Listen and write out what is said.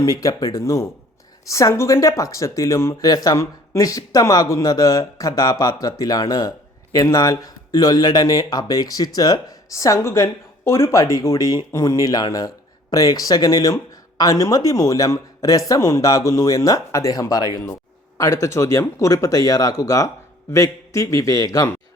നിർമ്മിക്കപ്പെടുന്നു. ശങ്കുകന്റെ പക്ഷത്തിലും രസം നിക്ഷിപ്തമാകുന്നത് കഥാപാത്രത്തിലാണ്. എന്നാൽ ലൊല്ലടനെ അപേക്ഷിച്ച് ശങ്കുകൻ ഒരു പടി കൂടി മുന്നിലാണ്. പ്രേക്ഷകനിലും അനുമതി മൂലം രസമുണ്ടാകുന്നു എന്ന് അദ്ദേഹം പറയുന്നു. അടുത്ത ചോദ്യം, കുറിപ്പ് തയ്യാറാക്കുക. വ്യക്തി വിവേകം.